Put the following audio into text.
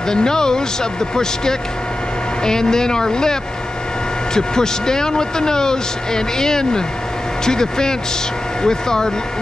The nose of the Pushstick and then our lip to push down with the nose and in to the fence with our